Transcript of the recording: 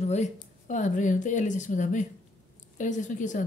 है। अब हाम्रो हेर्नु त एलएचएसमा जाऊँ है। एलएचएसमा के छ?